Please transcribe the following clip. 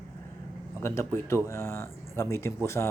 Maganda po ito gamitin po sa